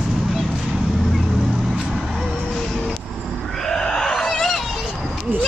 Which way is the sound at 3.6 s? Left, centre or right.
Centre.